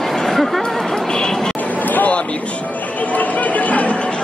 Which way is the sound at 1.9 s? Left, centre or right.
Left.